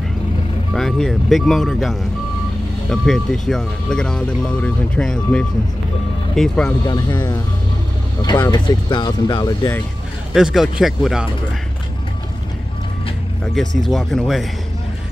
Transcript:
Right here, big motor guy up here at this yard. Look at all the motors and transmissions. He's probably gonna have a $5,000 or $6,000 day. Let's go check with Oliver. I guess he's walking away.